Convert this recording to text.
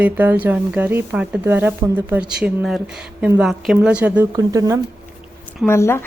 Betal John గారు ఈ పాట ద్వారా పొందుపరిచి ఉన్నారు. మేము వాక్యంలో చదువుకుంటున్నాం. మళ్ళా.